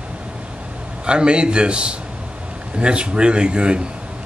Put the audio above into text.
I made this and it's really good.